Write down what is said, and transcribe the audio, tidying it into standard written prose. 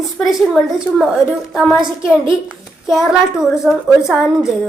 Inspiration കൊണ്ട് ചുമ്മാ ഒരു തമാശയ്ക്ക് വേണ്ടി കേരള ടൂറിസം ഒരു സാധനം ചെയ്തു.